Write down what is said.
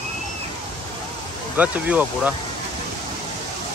गच व्यू है पूरा।